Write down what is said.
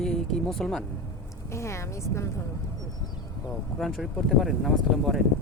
কি মুসলমান? হ্যাঁ, আমি ইসলাম ধর্ম। ও, কোরআন শরীফ পড়তে পারেন? নামাজ কালাম পড়েন?